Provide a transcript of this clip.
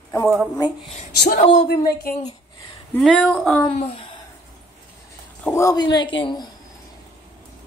And will help me. Soon I will be making new, I will be making.